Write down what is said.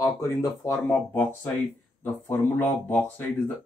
Occur in the form of bauxite. The formula of bauxite is the